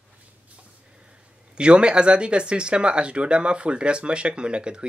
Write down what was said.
योम आज़ादी का सिलसिला में आज डोडा में फुल ड्रेस मशक मुनक़िद हुई।